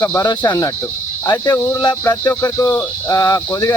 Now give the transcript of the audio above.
భరోసా అన్నట్టు. అయితే ఊర్లో ప్రతి ఒక్కరికి కొద్దిగా.